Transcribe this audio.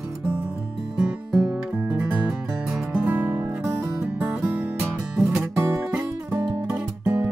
(no speech)